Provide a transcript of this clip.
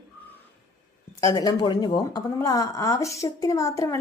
അതെല്ലാം പൊളിഞ്ഞു പോകും. അപ്പം നമ്മൾ ആവശ്യത്തിന് മാത്രം.